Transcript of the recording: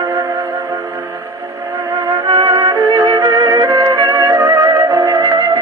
(no speech)